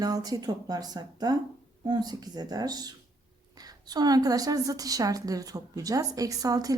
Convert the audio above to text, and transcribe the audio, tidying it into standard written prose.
6'yı toplarsak da 18 eder. Sonra arkadaşlar zıt işaretleri toplayacağız. Eksi 6.